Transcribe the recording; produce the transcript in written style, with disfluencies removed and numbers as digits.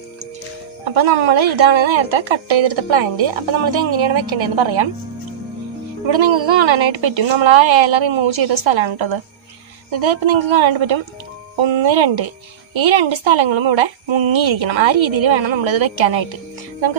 അപ്പോൾ നമ്മൾ ഇതാണ് നേരത്തെ കട്ട് ചെയ്തെടുത്ത പ്ലാന്റ്. അപ്പോൾ നമ്മളിത് എങ്ങനെയാണ് വെക്കേണ്ടതെന്ന് പറയാം. ഇവിടെ നിങ്ങൾക്ക് കാണാനായിട്ട് പറ്റും, നമ്മൾ ആ ഇല റിമൂവ് ചെയ്ത സ്ഥലമാണ് കേട്ടോ ഇത്. ഇപ്പം നിങ്ങൾക്ക് കാണാനായിട്ട് പറ്റും 1 2, ഈ രണ്ട് സ്ഥലങ്ങളും ഇവിടെ മുങ്ങിയിരിക്കണം. ആ രീതിയിൽ വേണം നമ്മളിത് വെക്കാനായിട്ട്. നമുക്ക്